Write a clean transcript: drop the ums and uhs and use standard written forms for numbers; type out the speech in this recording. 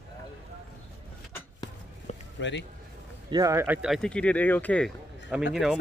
Ready? Yeah, I think you did A-okay. I mean, you know,